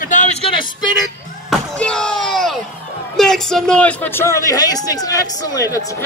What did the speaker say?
And now he's going to spin it. Go! Make some noise for Charlie Hastings. Excellent.